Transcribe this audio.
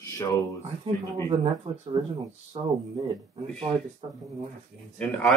Shows. I think all of the Netflix originals so mid, and that's why the stuff only lasts one season. And I